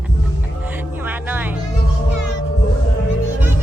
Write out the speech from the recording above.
หิมะหน่อย